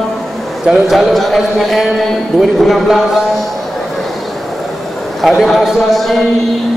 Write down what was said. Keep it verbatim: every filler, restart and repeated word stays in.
Calon-calon S P M dua ribu enam belas, ada masa lagi.